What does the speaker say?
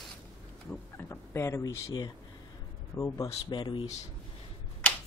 Oh, I got batteries here. Robust batteries.